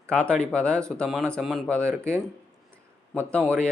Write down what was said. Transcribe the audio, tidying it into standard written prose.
காத்தாடி பாதை, சுத்தமான செம்மண் பாதை இருக்குது. மொத்தம் 1.